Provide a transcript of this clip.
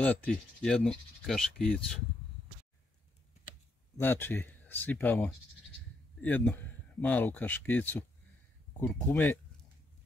Dodati jednu kašikicu. Znači, sipamo jednu malu kašikicu kurkume.